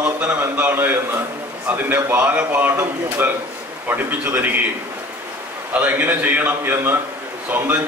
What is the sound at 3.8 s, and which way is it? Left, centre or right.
Speech, right.